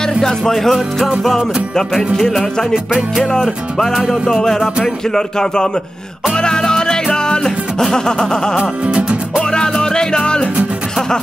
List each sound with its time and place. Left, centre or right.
0.2 s music: centre
0.7 s music: centre
1.2 s music: centre
2.7 s music: centre
3.7 s music: centre
8.8 s music: right
9.5 s music: centre